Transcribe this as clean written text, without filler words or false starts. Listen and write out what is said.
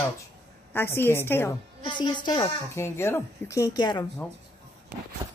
I see his tail. I see his tail. I can't get him. You can't get him. Nope.